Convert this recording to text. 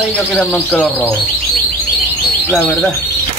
Yo quiero más que los rojos. La verdad.